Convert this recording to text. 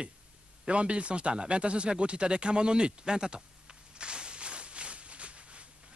Det var en bil som stannade. Vänta så ska jag gå och titta, det kan vara något nytt. Vänta ett tag.